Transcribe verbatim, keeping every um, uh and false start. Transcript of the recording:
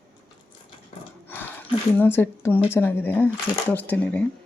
ಮತ್ತು ಇನ್ನೊಂದು ಸೆಟ್ ತುಂಬ ಚೆನ್ನಾಗಿದೆ, ಸೆಟ್ ತೋರಿಸ್ತೀನಿ ರೀ.